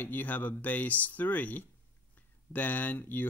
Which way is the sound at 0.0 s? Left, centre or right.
Left.